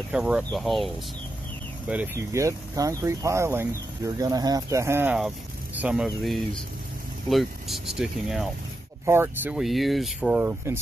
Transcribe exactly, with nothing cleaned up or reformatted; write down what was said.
Cover up the holes. But if you get concrete piling, you're gonna have to have some of these loops sticking out. The parts that we use for